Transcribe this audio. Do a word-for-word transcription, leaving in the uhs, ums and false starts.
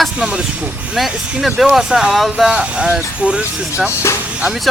পাঁচ নম্বর স্কোর, মানে স্ক্রিনে দেওয়া আছে আলাদা স্কোরের সিস্টেম। আমি।